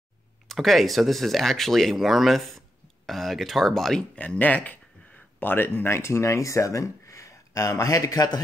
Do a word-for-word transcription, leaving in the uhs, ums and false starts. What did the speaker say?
Okay, so this is actually a Warmoth uh, guitar body and neck. Bought it in nineteen ninety-seven. Um, I had to cut the